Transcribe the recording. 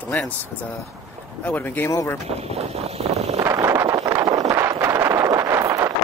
The lens, because that would have been game over.